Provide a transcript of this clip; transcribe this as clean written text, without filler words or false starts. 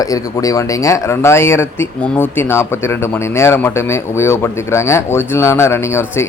இருக்கக்கூடிய வண்டிங்க. 2342 மணி நேரம் மட்டுமே உபயோகப்படுத்திக்கிறாங்க. ஒரிஜினலான ரன்னிங் ஹவர்ஸ்.